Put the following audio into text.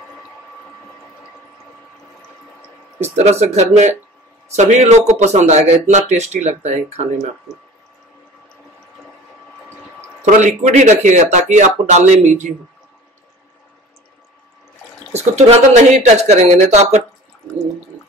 इस तरह से घर में सभी लोग को पसंद आएगा, इतना टेस्टी लगता है खाने में। आपको थोड़ा लिक्विड ही रखिएगा ताकि आपको डालने में इजी हो। इसको तुरंत नहीं टच करेंगे, नहीं तो आपका।